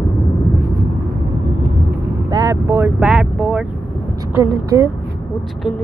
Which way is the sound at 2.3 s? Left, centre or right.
Centre.